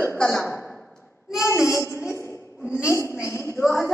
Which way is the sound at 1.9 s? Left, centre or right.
Left.